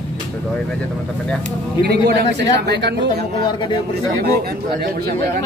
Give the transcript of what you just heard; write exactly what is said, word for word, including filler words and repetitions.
Gitu, doain aja teman-teman ya. Ini Bu, ada yang bisa disampaikan, Bu? Bertemu keluarga Dewi Perssik, Bu. Ada yang mau disampaikan?